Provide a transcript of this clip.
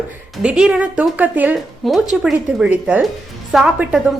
திடீரென தூக்கத்தில் மூச்சு பிடித்து விழித்தல், சாப்பிட்டதும்.